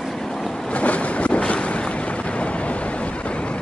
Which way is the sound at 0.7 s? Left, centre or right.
Left.